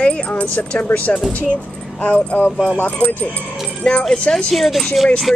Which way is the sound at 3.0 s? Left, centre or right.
Right.